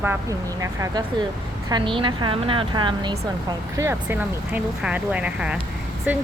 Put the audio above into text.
วับอย่างนี้นะคะ ก็คือคันนี้นะคะมะนาวทำในส่วนของเคลือบเซรามิกให้ลูกค้าด้วยนะคะ ซึ่ง